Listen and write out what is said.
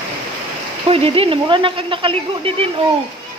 Hoy, Didin, mura na kag nakaligo, Didin, oh.